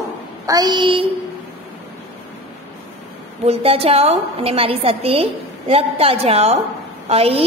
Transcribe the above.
ઐ. બોલતા જાઓ અને મારી સાથે લખતા જાઓ. ઐ.